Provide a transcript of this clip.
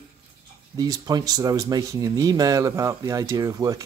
These points that I was making in the email about the idea of working.